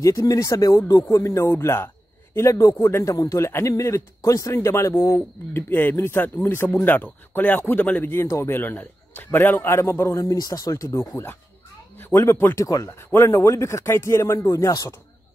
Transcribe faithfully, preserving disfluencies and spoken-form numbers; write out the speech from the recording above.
Jeti ministre be wo do ko min na wo dula ila do ko danta mun tole ani mine be constraint jamale bo eh, ministre ministre bundato ko ya ku jamale be jenta o be lonnale. Bari yalo Adama Barrow na ministre solte do kula wala be political la wala na wala be ka kayti yele man do nya soto.